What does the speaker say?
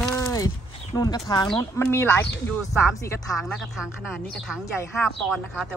ยนู่นกระถางนู้นมันมีหลายอยู่3-4กระถางนะกระถางขนาดนี้กระถางใหญ่5 ปอนด์นะคะแต่